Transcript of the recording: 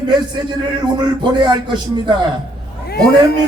메시지를 오늘 보내야 할 것입니다. 보냅니다.